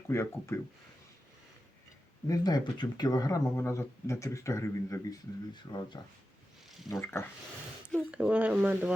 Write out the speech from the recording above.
Я купив. Не знаю, по чому кілограма, вона на 300 гривень завісила оця ножка. Ну, кілограма два.